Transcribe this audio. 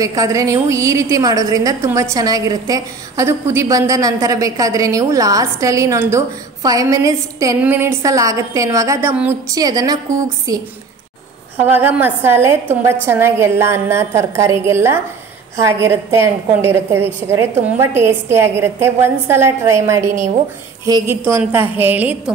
ಬೇಕಾದರೆ ನೀವು ಈ ರೀತಿ ಮಾಡೋದ್ರಿಂದ ತುಂಬ ಚೆನ್ನಾಗಿರುತ್ತೆ. ಅದು ಕುದಿ ಬಂದ ನಂತರ ಬೇಕಾದರೆ ನೀವು ಲಾಸ್ಟಲ್ಲಿ ಇನ್ನೊಂದು 5 ಮಿನಿಟ್ಸ್ 10 ಮಿನಿಟ್ಸಲ್ಲಿ ಆಗುತ್ತೆ ಅನ್ನುವಾಗ ಅದು ಮುಚ್ಚಿ ಅದನ್ನು ಕೂಗಿಸಿ. ಆವಾಗ ಮಸಾಲೆ ತುಂಬ ಚೆನ್ನಾಗಿ ಎಲ್ಲ ಅನ್ನ ತರಕಾರಿಗೆಲ್ಲ ಆಗಿರುತ್ತೆ, ಅಂಟ್ಕೊಂಡಿರುತ್ತೆ ವೀಕ್ಷಕರೇ. ತುಂಬ ಟೇಸ್ಟಿಯಾಗಿರುತ್ತೆ. ಒಂದು ಸಲ ಟ್ರೈ ಮಾಡಿ ನೀವು ಹೇಗಿತ್ತು ಅಂತ ಹೇಳಿ.